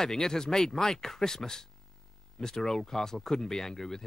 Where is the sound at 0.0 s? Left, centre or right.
Centre.